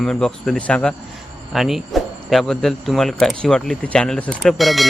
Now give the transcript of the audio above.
Comment बॉक्समध्ये सांगा आणि त्याबद्दल तुम्हाला कशी वाटली ते चॅनलला सबस्क्राईब करा.